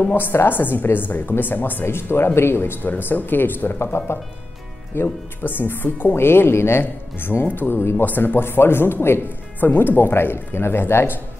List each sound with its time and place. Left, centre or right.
0.1 s a woman's voice: left
5.0 s speech: left
6.1 s speech: left
6.8 s a woman's voice: left
9.6 s a woman's voice: left